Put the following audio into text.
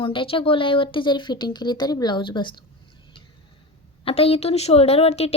मोंड्याच्या गोलाईवरती जरी फिटिंग केली तरी ब्लाऊज बसतो. आता इथून शोल्डरवरती.